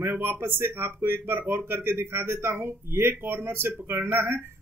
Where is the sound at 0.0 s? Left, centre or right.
Right.